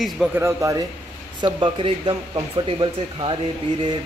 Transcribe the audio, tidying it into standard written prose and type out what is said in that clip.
30 बकरा उतारे, सब बकरे एकदम कंफर्टेबल से खा रहे पी रहे।